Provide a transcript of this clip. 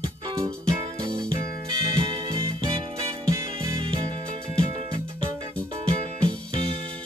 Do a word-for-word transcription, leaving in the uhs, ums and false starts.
(no speech)